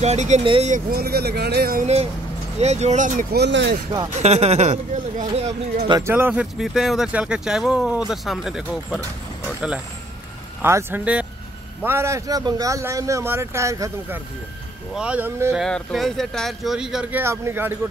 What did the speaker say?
गाड़ी के नए ये खोल के लगाने हैं हमने, ये जोड़ा खोलना है इसका, ये खोल के लगाने अपनी गाड़ी। तो चलो फिर पीते हैं उधर चल के चाय। वो उधर सामने देखो ऊपर होटल है। आज संडे है। महाराष्ट्र बंगाल लाइन ने हमारे टायर खत्म कर दिए, तो आज हमने कहीं से टायर चोरी करके अपनी गाड़ी को।